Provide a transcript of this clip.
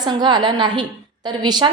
संघ आला नाही तर विशाल.